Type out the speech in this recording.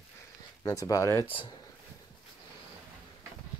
That's about it.